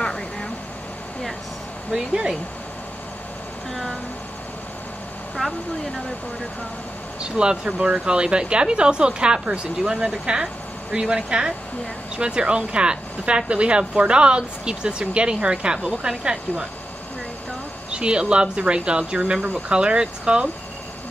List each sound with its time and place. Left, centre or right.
0.0 s vehicle: centre
1.9 s speech: centre
5.4 s speech: centre
7.2 s speech: centre
17.9 s speech: right